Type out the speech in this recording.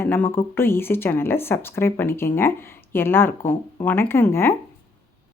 நம்ம cook to easy சேனலை subscribe பண்ணிக்கோங்க. எல்லாருக்கும் வணக்கங்க.